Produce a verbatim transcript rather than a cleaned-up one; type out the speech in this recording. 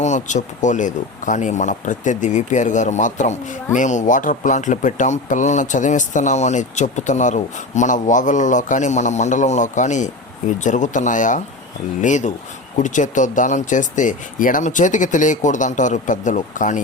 చెప్పుకోలేదు. కానీ మన ప్రత్యర్థి విపిఆర్ గారు మాత్రం మేము వాటర్ ప్లాంట్లు పెట్టాం, పిల్లల్ని చదివిస్తున్నామని చెప్తున్నారు. మన వావిలలో కానీ మన మండలంలో కానీ ఇవి జరుగుతున్నాయా? లేదు. కుడి చేత్తో దానం చేస్తే ఎడమ చేతికి తెలియకూడదు అంటారు పెద్దలు. కానీ.